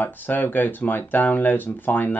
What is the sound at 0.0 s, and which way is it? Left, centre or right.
Speech, left.